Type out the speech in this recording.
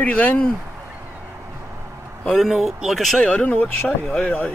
Then, I don't know, like I say, I don't know what to say.